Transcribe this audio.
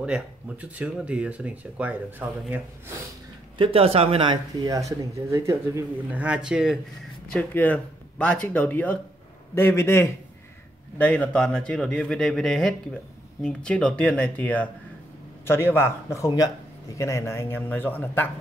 Đẹp một chút xíu nữa thì Sơn Đình sẽ quay đằng sau cho anh em. Tiếp theo sang bên này thì Sơn Đình sẽ giới thiệu cho quý vị là hai chiếc, ba chiếc đầu đĩa DVD. Đây là toàn là chiếc đầu đĩa DVD hết quý vị. Nhưng chiếc đầu tiên này thì cho đĩa vào nó không nhận, thì cái này là anh em nói rõ là tặng.